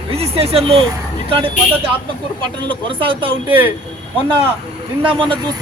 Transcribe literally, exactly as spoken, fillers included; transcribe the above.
రిజిస్ట్రేషన్లు ఇట్లాంటి పద్ధతి ఆత్మకూరు పట్టణంలో కొనసాగుతూ ఉంటే మొన్న నిన్న మొన్న చూస్తే.